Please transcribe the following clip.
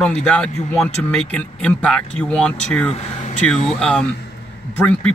Only that, you want to make an impact. You want to bring people.